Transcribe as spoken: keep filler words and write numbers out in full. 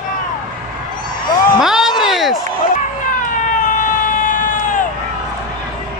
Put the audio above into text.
¡Madres!